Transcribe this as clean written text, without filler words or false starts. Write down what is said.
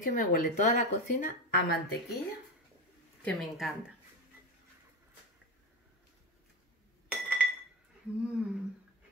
Que me huele toda la cocina a mantequilla, que me encanta.